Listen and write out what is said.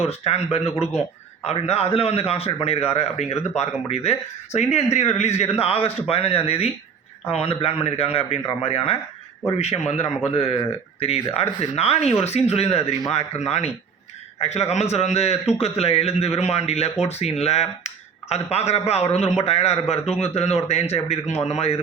ஒரு ஸ்டாண்ட் வந்து கொடுக்கும் அப்படின்றா அதில் வந்து கான்சன்ட்ரேட் பண்ணியிருக்காரு அப்படிங்கிறது பார்க்க முடியுது. So Indian 3 release date வந்து ஆகஸ்ட் 15ஆம் தேதி அவங்க வந்து பிளான் பண்ணியிருக்காங்க அப்படின்ற மாதிரியான ஒரு விஷயம் வந்து நமக்கு வந்து தெரியுது. அடுத்து நானி ஒரு சீன் சொல்லியிருந்தார் தெரியுமா, ஆக்டர் நானி. ஆக்சுவலாக கமல் சார் வந்து தூக்கத்தில் எழுந்து விருமாண்டியில் கோட் சீனில் அது பார்க்குறப்ப அவர் வந்து ரொம்ப டயர்டாக இருப்பார். தூக்கத்துலேருந்து ஒருத்தன் ஏஞ்சா எப்படி இருக்குமோ அந்த மாதிரி.